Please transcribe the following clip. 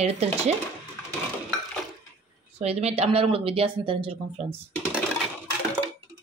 எடுத்துருச்சு. ஸோ இதுவுமே டம்ளர் உங்களுக்கு வித்தியாசம் தெரிஞ்சிருக்கும் ஃப்ரெண்ட்ஸ்.